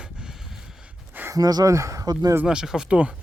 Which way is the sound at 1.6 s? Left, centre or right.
Right.